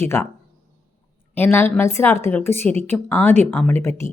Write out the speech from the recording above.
എന്നാൽ മത്സരാർത്ഥികൾക്ക് ശരിക്കും ആദ്യം അമളി പറ്റി.